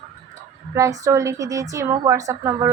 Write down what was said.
প্রাইসটাও লিখে দিয়েছি এবং হোয়াটসঅ্যাপ নম্বর।